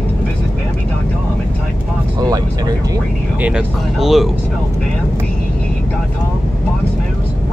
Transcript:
Visit Bambee.com and type Fox A light energy and a clue. Spell BAMBEE.com, Fox News.